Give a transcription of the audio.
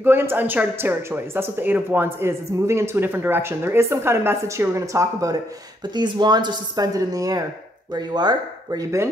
You're going into uncharted territories. That's what the Eight of Wands is. It's moving into a different direction. There is some kind of message here. We're going to talk about it. But these wands are suspended in the air. Where you are, where you've been.